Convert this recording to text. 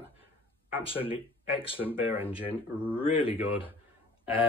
Absolutely excellent beer engine, really good.